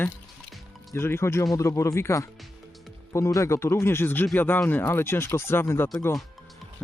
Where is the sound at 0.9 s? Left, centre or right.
Left.